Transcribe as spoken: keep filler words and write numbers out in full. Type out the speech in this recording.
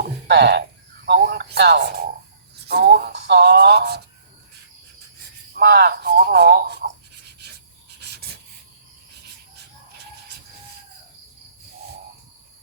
แปดศูนย์เก้า ศูนย์สอง มาศูนย์หก